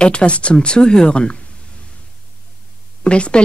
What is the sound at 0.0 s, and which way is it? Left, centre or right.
A woman's voice, left.